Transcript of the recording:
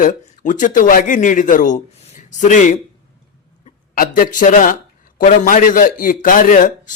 ಉಚಿತವಾಗಿ ನೀಡಿದರು. ಶ್ರೀ ಅಧ್ಯಕ್ಷರ ಕೊಡಮಾಡಿದ ಈ ಕಾರ್ಯ.